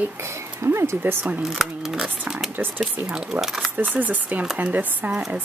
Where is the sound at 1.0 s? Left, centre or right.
Right.